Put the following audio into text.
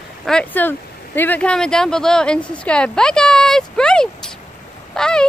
Alright, so leave a comment down below and subscribe. Bye, guys! Brody! Bye!